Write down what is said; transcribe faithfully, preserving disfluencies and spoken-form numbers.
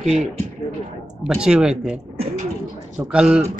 के बचे हुए थे, तो कल।